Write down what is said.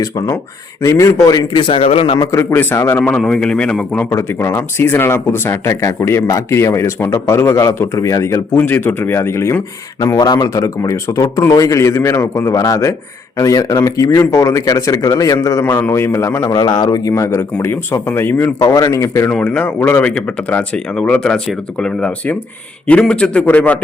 பண்ணும். இந்த immune power increase ஆகாதால நமக்கு இருக்கக்கூடிய சாதாரணமான நோய்களையுமே நம்ம குணப்படுத்திக் கொள்ளலாம். சீசனலாக புதுசாக அட்டாக் ஆகக்கூடிய பாக்டீரியா, வைரஸ் போன்ற பருவகால தொற்று வியாதிகள், பூஞ்சை தொற்று வியாதிகளையும் நம்ம வராமல் தடுக்க முடியும். ஸோ தொற்று நோய்கள் எதுவுமே நமக்கு வந்து வராது. அந்த நமக்கு இம்யூன் பவர் வந்து கிடைச்சிருக்கிறதால எந்த விதமான நோயும் இல்லாமல் நம்மளால் ஆரோக்கியமாக இருக்க முடியும். ஸோ அப்போ அந்த இம்யூன் பவரை நீங்கள் பெறணும் அப்படின்னா உலர வைக்கப்பட்ட திராட்சை, அந்த உலர் திராட்சை எடுத்துக்கொள்ள வேண்டியது அவசியம். இரும்புச்சத்து குறைபாட்டை.